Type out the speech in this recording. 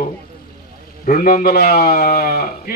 200.